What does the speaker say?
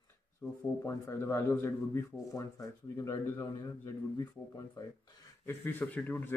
So 4.5, the value of z would be 4.5. So we can write this down here, z would be 4.5. If we substitute z